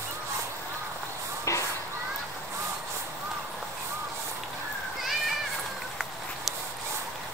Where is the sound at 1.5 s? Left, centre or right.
Left.